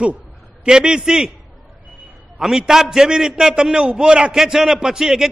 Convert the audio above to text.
KBC Amitabh જેવી રીતના તમને ઊભો રાખે છે અને પછી એક એક.